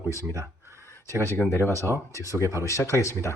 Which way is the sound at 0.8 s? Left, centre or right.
Left.